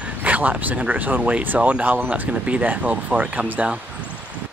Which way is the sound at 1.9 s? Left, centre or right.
Right.